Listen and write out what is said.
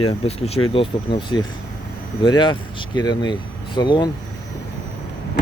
Є безключовий доступ на всіх дверях, шкіряний салон.